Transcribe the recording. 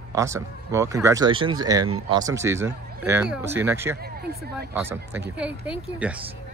Awesome. Well, congratulations and awesome season. And we'll see you next year. Thanks a bunch. Awesome. Thank you. Okay, thank you. Yes.